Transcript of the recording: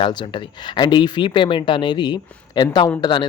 ఉంటుంది. అండ్ ఈ fee payment అనేది ఎంత ఉంటుంది అనేది.